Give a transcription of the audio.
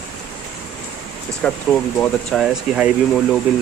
इसका थ्रो भी बहुत अच्छा है, इसकी हाई बीम और लो बीम।